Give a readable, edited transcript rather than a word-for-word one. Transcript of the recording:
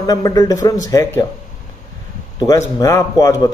Fundamental difference है क्या? तो गाइस मैं आपको आज बता।